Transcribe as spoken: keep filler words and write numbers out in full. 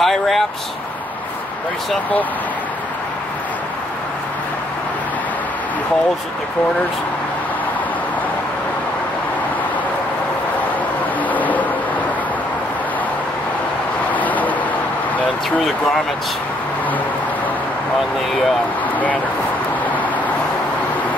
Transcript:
Tie wraps, very simple. Two holes at the corners. And then through the grommets on the uh, banner.